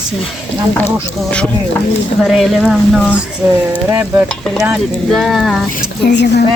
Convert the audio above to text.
Нам горошку варили. Варили вам, ну. З ребер телятини. Да. Я взяла.